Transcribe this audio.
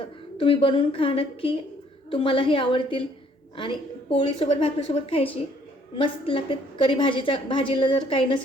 तुम्ही बनवून खा नक्की, तुम्हालाही आवडतील. आणि पोळीसोबत भाकरीसोबत खायची मस्त लागते. कधी भाजीला जर काही नसेल.